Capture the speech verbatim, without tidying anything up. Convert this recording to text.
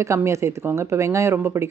கம்மியாக சேர்த்துக்கோங்க. இப்போ வெங்காயம் ரொம்ப பிடிக்கும்.